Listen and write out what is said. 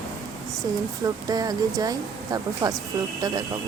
Second ফ্লোরটায় আগে যাই, তারপর ফার্স্ট ফ্লোরটা দেখাবো।